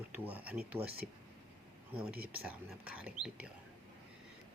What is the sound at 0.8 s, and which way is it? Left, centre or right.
Speech, right.